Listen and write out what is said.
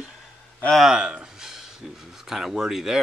Kind of wordy there.